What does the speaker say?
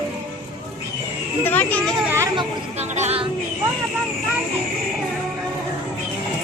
இந்த வாட்டி இந்த இது வேறமா கொடுத்துருக்காங்கடா.